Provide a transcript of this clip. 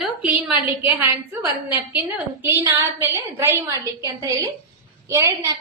Clean ಮಾಡ್ಲಿಕ್ಕೆ hands ಒಂದ್ napkin, ಒಂದ್ ಕ್ಲೀನ್ ಆದ್ಮೇಲೆ ಡ್ರೈ ಮಾಡ್ಲಿಕ್ಕೆ ಅಂತ ಹೇಳಿ ಎರಡ್.